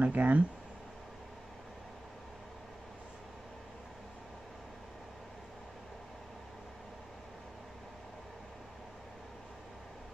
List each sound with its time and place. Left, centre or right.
0.0 s speech: right